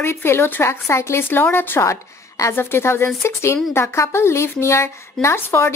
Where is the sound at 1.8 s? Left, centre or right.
Left.